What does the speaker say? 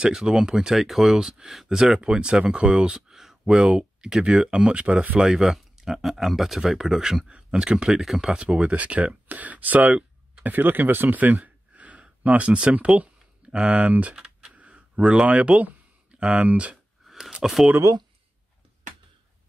Or the 1.8 coils, the 0.7 coils will give you a much better flavour and better vape production, and it's completely compatible with this kit. So if you're looking for something nice and simple and reliable and affordable,